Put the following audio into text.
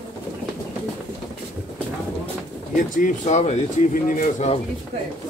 ये चीफ साहब है, ये चीफ इंजीनियर साहब।